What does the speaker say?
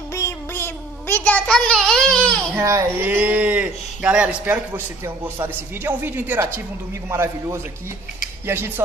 Vídeo também. Aê! Galera, espero que vocês tenham gostado desse vídeo. É um vídeo interativo, um domingo maravilhoso aqui. E a gente só